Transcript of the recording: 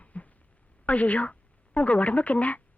ஐயோ, உங்க உடம்புக்கு என்ன?